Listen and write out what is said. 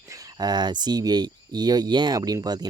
CBI. ஏன் அப்படின்னு பார்த்தீங்கன்னா.